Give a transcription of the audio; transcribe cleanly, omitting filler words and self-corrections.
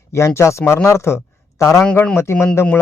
यांच्या स्मरणार्थ तारांगण मतिमंद.